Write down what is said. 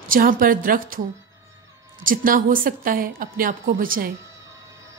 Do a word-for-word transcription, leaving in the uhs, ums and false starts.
जहाँ पर दरख्त हों। जितना हो सकता है अपने आप को बचाएं।